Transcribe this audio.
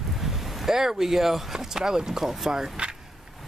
There we go. That's what I like to call fire.